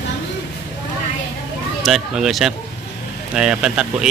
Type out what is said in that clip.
Đây mọi người xem. Đây Pentax của Ý.